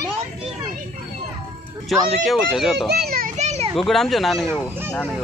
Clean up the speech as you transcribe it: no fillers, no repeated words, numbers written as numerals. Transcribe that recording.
જો આમ જો કેવું છે, જો તો ગુગડ આમ જો, નાનું એવું નાનું એવું.